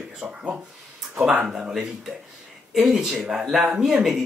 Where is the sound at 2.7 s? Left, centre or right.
Centre.